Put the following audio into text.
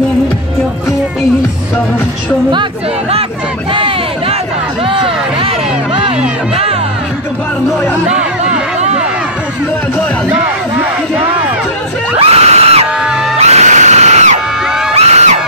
옆에 있어줘. 박수 박수. 그건 바로 너야. 오직 너야 너야.